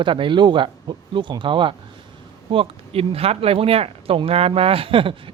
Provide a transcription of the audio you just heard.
ริษัทในลูกอ่ะ ลูกของเขาอ่ะ พวกอินทัชอะไรพวกเนี้ยส่งงานมา